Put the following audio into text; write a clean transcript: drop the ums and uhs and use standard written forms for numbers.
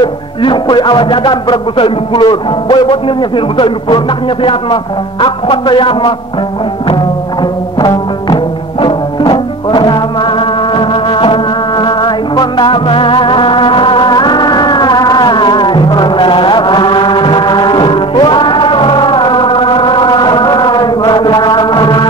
Yirim koy awa jagaan barak bu say mbi puloor booy bot nir ñefir bu say mbi puloor ndax ñef yaat ma ak xotta yaat ma. Kondamaay kondamaay kondamaay.